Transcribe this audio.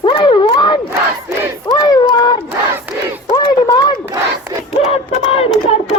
We want justice. We want justice. We demand justice. তিলোত্তমার বিচার।